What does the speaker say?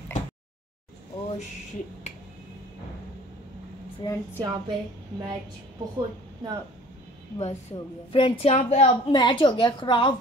Oh shit friends, यहाँ पे match बहुत ना बस हो गया। फ्रेंड्स यहाँ पे अब मैच हो गया खराब।